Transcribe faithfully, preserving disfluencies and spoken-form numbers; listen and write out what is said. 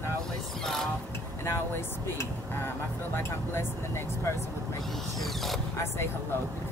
I always smile and I always speak. Um, I feel like I'm blessing the next person with making sure I say hello.